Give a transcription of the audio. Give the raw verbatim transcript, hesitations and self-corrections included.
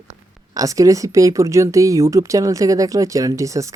আজকের রেসিপি এই পর্যন্তই। ইউটিউব চ্যানেল থেকে দেখলে চ্যানেলটি সাবস্ক্রাইব।